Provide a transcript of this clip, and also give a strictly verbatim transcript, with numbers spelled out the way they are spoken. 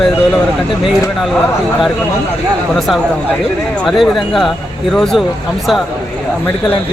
ఐదు రోజుల వరకు, అంటే మే ఇరవై నాలుగు వరకు ఈ కార్యక్రమం కొనసాగుతూ ఉంటుంది. అదేవిధంగా ఈరోజు హంస మెడికల్ అండ్.